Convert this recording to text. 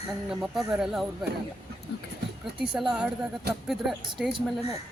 ನಂಗೆ ನಮ್ಮಪ್ಪ ಬರಲ್ಲ, ಅವ್ರು ಬರಲ್ಲ. ಪ್ರತಿ ಸಲ ಆಡಿದಾಗ ತಪ್ಪಿದ್ರೆ ಸ್ಟೇಜ್ ಮೇಲೇ.